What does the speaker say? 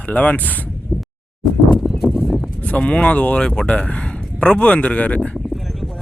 11s. So மூணாவது ஓவரை போட்ட பிரபு வந்திருக்காரு.